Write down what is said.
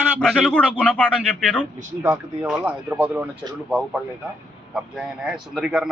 ప్రజలు కూడా గుణపాఠం చెప్పారు. మిషన్ కాకతీయ వల్ల హైదరాబాద్లో ఉన్న చెరువులు బాగుపడలేదా? కబ్జా అయినాయి, సుందరీకరణ.